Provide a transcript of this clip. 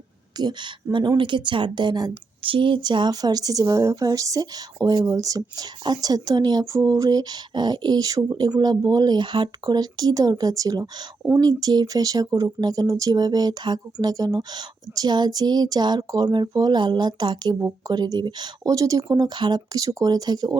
মানে ওনাকে ছাড় দেয় না, যে যা পারছে যেভাবে পারছে ওই বলছে। আচ্ছা, তনি আপুরে এই এগুলা বলে হাট করার কি দরকার ছিল? উনি যে পেশা করুক না কেন, যেভাবে থাকুক না কেন, যে যার কর্মের ফল আল্লাহ তাকে ভোগ করে দিবে। ও যদি কোনো খারাপ কিছু করে থাকে, ও।